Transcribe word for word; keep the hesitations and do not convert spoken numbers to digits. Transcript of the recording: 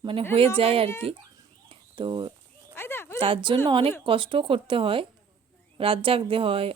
মানে হয়ে যায় আর কি। তো তার জন্য অনেক কষ্টও করতে হয়, রাত জাগতে হয়।